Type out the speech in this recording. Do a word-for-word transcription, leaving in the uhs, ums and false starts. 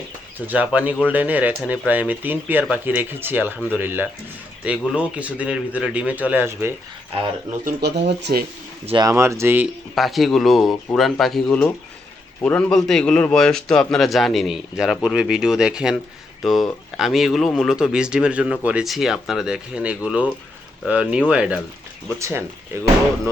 তো জাপানি গোল্ডেনের এখানে প্রায় আমি তিন পেয়ার পাখি রেখেছি আলহামদুলিল্লাহ। তো এগুলোও কিছুদিনের ভিতরে ডিমে চলে আসবে। আর নতুন কথা হচ্ছে যে আমার যেই পাখিগুলো, পুরান পাখিগুলো, পুরান বলতে এগুলোর বয়স তো আপনারা জানেনই যারা পূর্বে ভিডিও দেখেন। তো আমি এগুলো মূলত বীজ ডিমের জন্য করেছি। আপনারা দেখেন এগুলো নিউ অ্যাডাল্ট, বুঝছেন, এগুলো।